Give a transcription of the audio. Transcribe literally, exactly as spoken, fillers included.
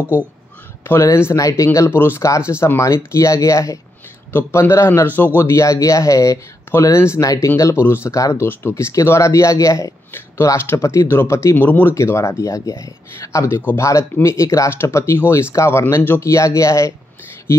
को Florence Nightingale पुरस्कार से सम्मानित किया गया है? तो पंद्रह नर्सों को दिया गया है फ्लोरेंस नाइटिंगेल पुरस्कार दोस्तों। किसके द्वारा दिया गया है? तो राष्ट्रपति द्रौपदी मुर्मू के द्वारा दिया गया है। अब देखो, भारत में एक राष्ट्रपति हो, इसका वर्णन जो किया गया है।